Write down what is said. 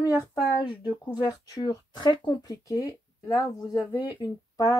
Première page de couverture très compliquée. Là, vous avez une page.